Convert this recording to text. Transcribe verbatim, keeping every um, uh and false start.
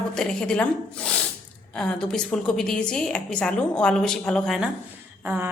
করতে রেখে দিলাম। দু পিস ফুলকপি দিয়েছি, এক পিস আলু। ও আলু বেশি ভালো খায় না।